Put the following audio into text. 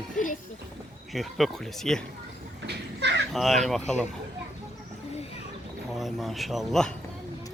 Kulesi. Cühbe Kulesi. Gel. Haydi bakalım. Ay maşallah.